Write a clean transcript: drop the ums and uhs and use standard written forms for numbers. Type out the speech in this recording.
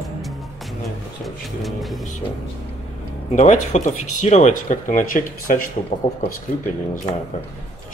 Нет, 44 не интересует. Давайте фотофиксировать, как-то на чеке писать, что упаковка вскрыта, или не знаю как.